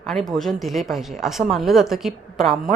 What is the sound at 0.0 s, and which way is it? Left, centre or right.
A woman's voice, centre.